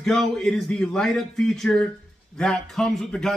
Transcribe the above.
Go. It is the light up feature that comes with the